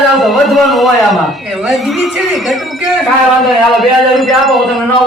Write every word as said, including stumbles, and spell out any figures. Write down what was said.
આવતો, વધવાનું હોય આમાં. એ વધવી છે ને, ઘટવું કે? કાંઈ વાંધો નહીં, હાલો બે હજાર રૂપિયા આપો, હું તમને નવો.